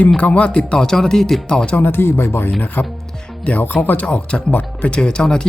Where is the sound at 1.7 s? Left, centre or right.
Left.